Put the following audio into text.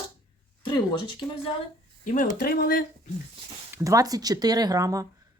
Три ложечки ми взяли, і ми отримали 24 грама.